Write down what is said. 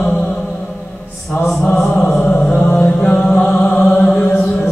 सहारा।